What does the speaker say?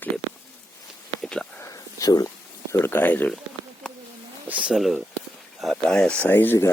లేపు ఇట్లా చూడు, చూడు కాయ చూడు, అస్సలు ఆ కాయ సైజు.